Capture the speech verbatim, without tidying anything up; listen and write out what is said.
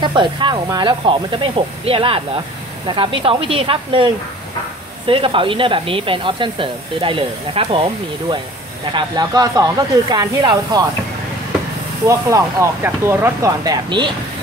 ถ้าเปิดข้างออกมาแล้วของมันจะไม่หกเรี่ยราดเหรอนะครับมีสองวิธีครับหนึ่ง ซื้อกระเป๋า inner แบบนี้เป็น option เสริมซื้อได้เลยนะครับผมมีด้วยนะครับแล้วก็สองก็คือการที่เราถอด ตัวกล่องออกจากตัวรถก่อนแบบนี้